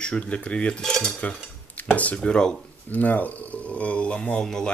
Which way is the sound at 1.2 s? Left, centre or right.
Left.